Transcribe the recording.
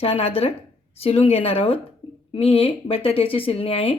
छान अद्रक शिलून घेणार आहोत. मी हे बटाट्याची शिलणी आहे.